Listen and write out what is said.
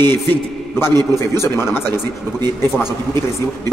Verite. Nou pa vini pou nou fè view senpleman nan Max Agency, nou pote enfòmasyon ki pou eklèsi w de.